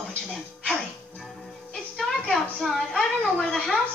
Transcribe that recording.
Over to them. Hurry. It's dark outside. I don't know where the house